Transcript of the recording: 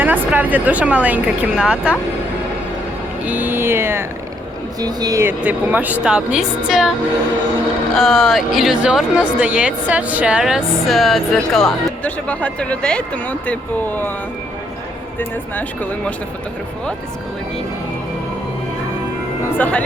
Це насправді дуже маленька кімната, і її, типу, масштабність ілюзорно здається через дзеркала. Тут дуже багато людей, тому, типу, ти не знаєш, коли можна фотографуватись, коли ні. Ну, взагалі.